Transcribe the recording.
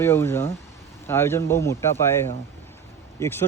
એવું છે, આયોજન બહુ મોટા પાયે છે. 100.